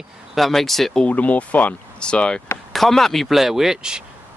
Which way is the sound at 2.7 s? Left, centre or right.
Centre.